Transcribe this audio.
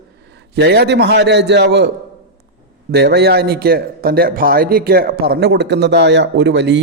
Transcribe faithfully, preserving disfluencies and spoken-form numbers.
യയാതി മഹാരാജാവ് ദേവയാനിക്ക്, തന്റെ ഭാര്യയ്ക്ക് പറഞ്ഞു കൊടുക്കുന്നതായ ഒരു വലിയ